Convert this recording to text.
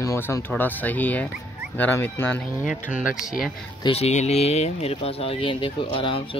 मौसम थोड़ा सही है, गर्म इतना नहीं है, ठंडक सी है, तो इसीलिए मेरे पास आ गए हैं। देखो आराम से।